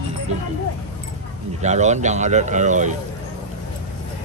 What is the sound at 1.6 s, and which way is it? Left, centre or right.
Speech, right.